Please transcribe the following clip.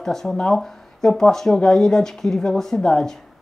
Gravitacional, eu posso jogar e ele adquire velocidade.